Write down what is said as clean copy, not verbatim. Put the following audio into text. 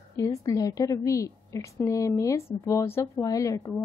Is letter V. Its name is Vosep violet.